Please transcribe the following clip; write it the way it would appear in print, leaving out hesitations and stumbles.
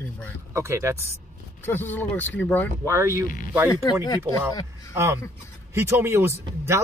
Skinny Brian. Okay, that's... Doesn't look like Skinny Brian. Why are you pointing people out? He told me it was.